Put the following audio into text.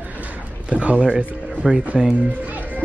The color is everything.